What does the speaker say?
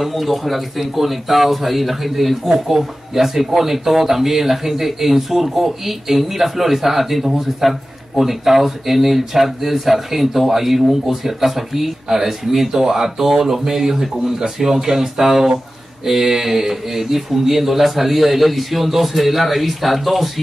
El mundo, ojalá que estén conectados ahí, la gente del Cusco ya se conectó también, la gente en Surco y en Miraflores, atentos, vamos a estar conectados en el chat del Sargento. Ayer hubo un conciertazo aquí. Agradecimiento a todos los medios de comunicación que han estado difundiendo la salida de la edición 12 de la revista Dosis.